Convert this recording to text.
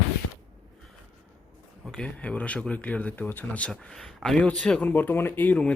ওকে, এবার আশা করি ক্লিয়ার দেখতে পাচ্ছেন। আচ্ছা, আমি হচ্ছে এখন বর্তমানে এই রুমে।